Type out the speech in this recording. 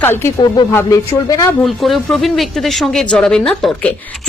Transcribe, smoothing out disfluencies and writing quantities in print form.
কালকে করব ভাবলে চলবে না, ভুল করেও প্রবীণ ব্যক্তিদের সঙ্গে জড়াবেন না তর্কে।